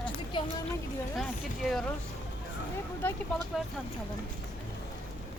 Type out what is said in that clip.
Dükkanlarına gidiyoruz. Ha, gidiyoruz. Size buradaki balıkları tanıtalım.